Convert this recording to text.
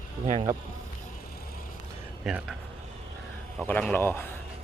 ทุกแห่งครับ เนี่ย เรากำลังรอ